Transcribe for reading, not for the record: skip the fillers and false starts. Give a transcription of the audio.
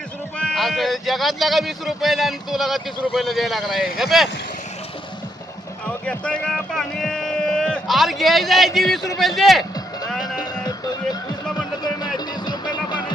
30 रुपये. असं जगातला का 20 रुपयाला आणि तुला का 30 रुपयाला द्यायला लागलाय का बे? अहो, घेताय का पाणी? अरे घ्यायचं आहे ती 20 रुपयाला दे. नाही नाही नाही, 21 ला म्हणलं तरी नाही, 30 रुपयाला पाणी.